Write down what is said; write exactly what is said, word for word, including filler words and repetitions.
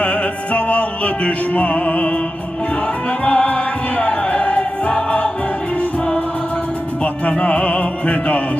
Zavallı düşman. Yurduma giremez zavallı düşman. Vatana feda.